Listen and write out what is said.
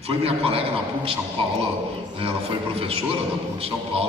Foi minha colega na PUC São Paulo, ela foi professora da PUC São Paulo.